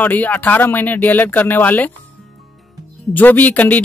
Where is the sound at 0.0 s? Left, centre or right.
Left.